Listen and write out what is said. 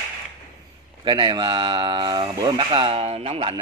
Cái này mà bữa mình bắt nóng lạnh.